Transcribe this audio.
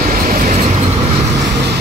(no speech)